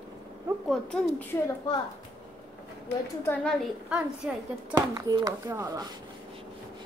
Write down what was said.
如果正确的话，我就在那里按下一个赞给我就好了。